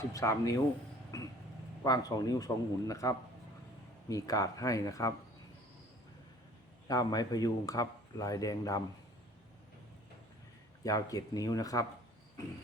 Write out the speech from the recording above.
13 นิ้ว กว้าง 2 นิ้ว 2 หุนนะครับ มีกาดให้นะครับ ด้ามไม้พยูงครับ ลายแดงดำ ยาว 7 นิ้วนะครับ